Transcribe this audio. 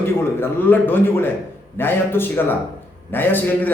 ಇವರೆಲ್ಲ ಡೋಂಗಿಗಳೇ. ನ್ಯಾಯ ಅಂತೂ ಸಿಗಲ್ಲ. ನ್ಯಾಯ ಸಿಗಂಗಿದ್ರೆ.